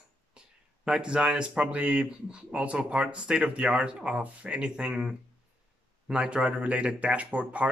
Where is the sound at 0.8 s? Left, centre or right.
Centre.